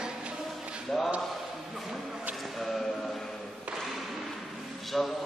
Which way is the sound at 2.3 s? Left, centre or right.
Centre.